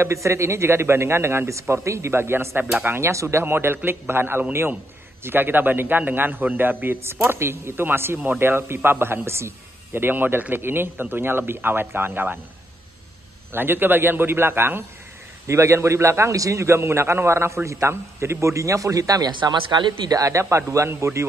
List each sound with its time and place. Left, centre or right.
0.0 s speech: right
2.1 s a man's voice: right
3.0 s a man's voice: right
3.4 s a man's voice: right
9.9 s a man's voice: right
13.5 s a man's voice: right
15.4 s a man's voice: right
20.2 s a man's voice: right